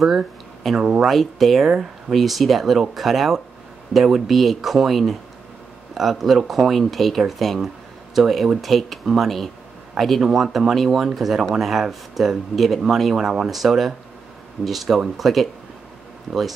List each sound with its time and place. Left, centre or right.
0.7 s speech: centre
1.0 s speech: centre